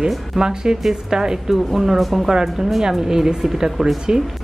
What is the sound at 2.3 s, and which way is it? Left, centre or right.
Speech, centre.